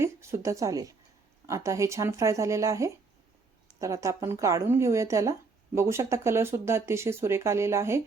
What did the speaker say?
सुद्धा चालेल. आता हे छान फ्राय झालेलं आहे, तर आता आपण काढून घेऊया त्याला. बघू शकता, कलर सुद्धा अतिशय सुरेख आलेला आहे.